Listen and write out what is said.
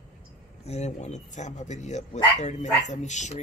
I didn't want to tie my video up with 30 minutes of me shredding.